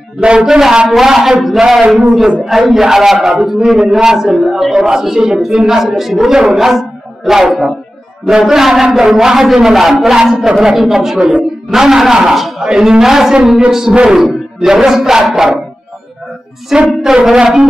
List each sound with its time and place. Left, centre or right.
0.2 s a man's voice: centre
0.6 s a woman's voice: centre
14.2 s a sound: centre
15.2 s a man's voice: centre
16.7 s a woman's voice: centre